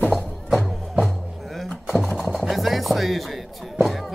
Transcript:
Né? Mas é isso aí, gente.